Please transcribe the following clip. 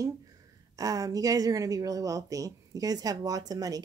You guys are going to be really wealthy. You guys have lots of money.